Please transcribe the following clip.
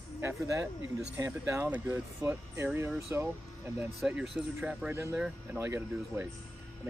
After that, you can just tamp it down a good foot area or so, and then set your scissor trap right in there, and all you gotta do is wait. And